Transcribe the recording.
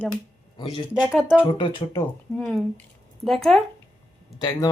ওই যে দেখা তো। ছোট ছোট। দেখা। এটা একদম।